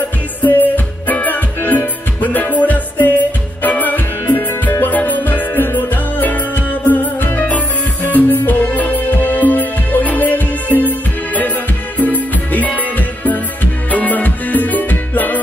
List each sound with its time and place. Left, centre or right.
0.4 s music: left